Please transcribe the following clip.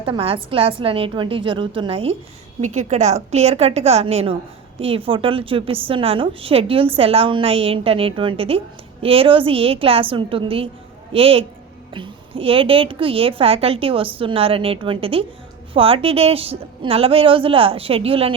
Maths క్లాసులు అనేటువంటివి జరుగుతున్నాయి. మీకు ఇక్కడ క్లియర్ కట్గా నేను ఈ ఫోటోలు చూపిస్తున్నాను. షెడ్యూల్స్ ఎలా ఉన్నాయి ఏంటనేటువంటిది, ఏ రోజు ఏ క్లాస్ ఉంటుంది, ఏ ఏ డేట్కు ఏ ఫ్యాకల్టీ వస్తున్నారు అనేటువంటిది. 40 డేస్, 40 రోజుల షెడ్యూల్.